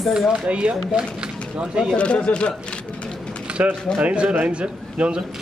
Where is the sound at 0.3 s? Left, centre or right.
Right.